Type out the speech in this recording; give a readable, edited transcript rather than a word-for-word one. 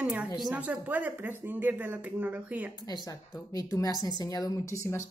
Aquí no se puede prescindir de la tecnología. Exacto. Y tú me has enseñado muchísimas